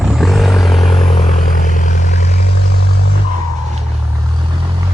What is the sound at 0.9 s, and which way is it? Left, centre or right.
Vehicle, centre.